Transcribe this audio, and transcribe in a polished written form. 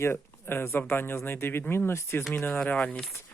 Є завдання "Знайди відмінності, змінена реальність".